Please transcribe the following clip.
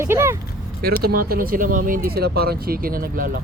Sige na. Pero tumatalon sila, mami, hindi sila parang chicken na naglalakad.